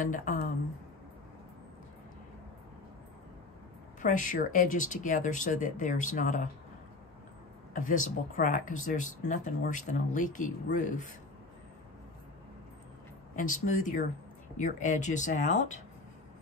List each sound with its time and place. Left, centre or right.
0.0 s speech: left
4.0 s speech: left
7.7 s speech: left
13.4 s speech: left